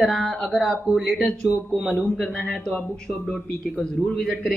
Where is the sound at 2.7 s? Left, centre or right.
Centre.